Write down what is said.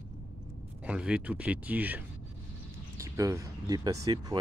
Enlever toutes les tiges qui peuvent dépasser pour